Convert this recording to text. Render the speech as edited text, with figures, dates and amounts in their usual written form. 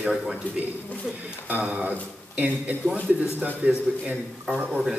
They are going to be. And going through this stuff is within our organization.